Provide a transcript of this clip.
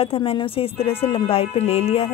था, मैंने उसे इस तरह से लंबाई पे ले लिया है।